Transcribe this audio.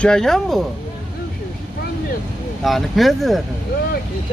Ushlagan bu. Tanimaydi.